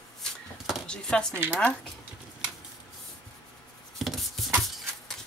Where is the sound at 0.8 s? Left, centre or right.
Centre.